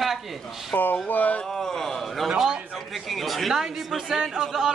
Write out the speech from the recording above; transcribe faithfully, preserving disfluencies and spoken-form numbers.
Package. Oh, what? Oh, no, All no picking and choosing. ninety percent of the